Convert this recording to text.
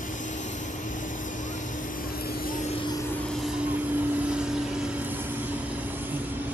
(no speech)